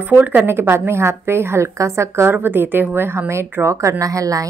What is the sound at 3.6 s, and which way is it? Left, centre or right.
Speech, right.